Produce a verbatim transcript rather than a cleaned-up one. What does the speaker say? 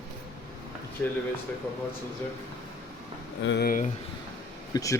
iki elli beşte kapı açılacak. Ee, üç.